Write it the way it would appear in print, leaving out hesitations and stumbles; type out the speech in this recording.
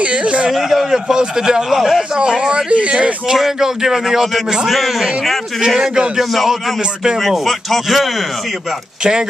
He gonna get posted down low. That's how hard he is. Ken gonna give him the ultimate spin move. Ken gonna give him the ultimate spin move. Fuck talking about it, see about it. Ken.